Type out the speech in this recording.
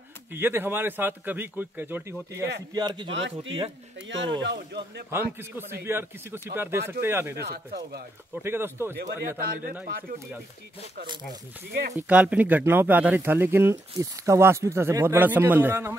कि यदि हमारे साथ कभी कोई कैजुअलिटी होती है, सीपीआर की जरूरत होती है, तो हम किसी को सीपीआर दे सकते हैं या नहीं दे सकते। तो ठीक है दोस्तों, इसको अन्यथा नहीं लेना, ये सिर्फ मजाक है। ये काल्पनिक घटनाओं पर आधारित था, लेकिन इसका वास्तविकता से बहुत बड़ा संबंध है। हम।